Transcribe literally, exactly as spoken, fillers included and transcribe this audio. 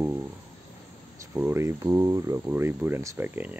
sepuluh ribu, dua puluh ribu, dan sebagainya.